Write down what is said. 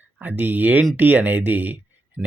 అది ఏంటి అనేది.